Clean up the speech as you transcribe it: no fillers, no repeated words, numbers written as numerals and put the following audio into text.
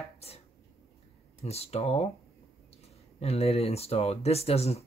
Install and let it install. This doesn't